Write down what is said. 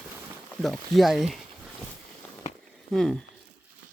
ดอกใหญ่